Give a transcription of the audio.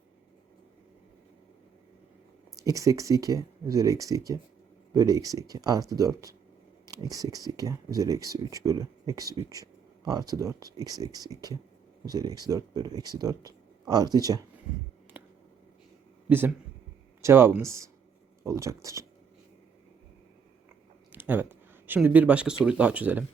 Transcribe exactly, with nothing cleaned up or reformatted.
X eksi iki üzeri eksi iki bölü eksi iki artı dört x eksi iki üzeri eksi üç bölü eksi üç artı dört x eksi iki üzeri eksi dört bölü eksi dört artı c bizim cevabımız olacaktır. Evet. Şimdi bir başka soru daha çözelim.